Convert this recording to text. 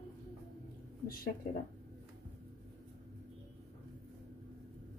بالشكل ده.